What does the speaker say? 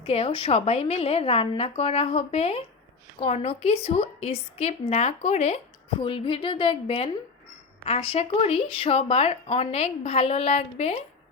কেউ সবাই মিলে রান্না করা হবে। কোনো কিছু স্কিপ না করে ফুল ভিডিও দেখবেন। আশা করি সবার অনেক ভালো লাগবে।